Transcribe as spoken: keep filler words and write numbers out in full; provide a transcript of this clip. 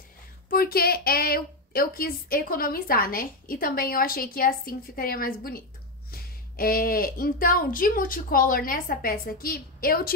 Porque é, eu, eu quis economizar, né? E também eu achei que assim ficaria mais bonito. É, então, de multicolor nessa peça aqui, eu